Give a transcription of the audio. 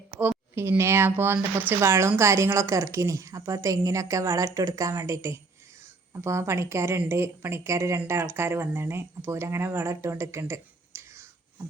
പിന്നെ അപ്പോൾ കുറച്ച് വളവും കാര്യങ്ങളൊക്കെ ഇറക്കിനി. അപ്പോൾ തെങ്ങിനൊക്കെ വളം ഇട്ട് കൊടുക്കാൻ വേണ്ടിയിട്ട്. അപ്പോൾ പണിക്കാരുണ്ട്, പണിക്കാർ രണ്ടാൾക്കാർ വന്നാണ്. അപ്പോൾ ഓരങ്ങനെ വളം ഇട്ടുകൊണ്ട് നിൽക്കുന്നുണ്ട്.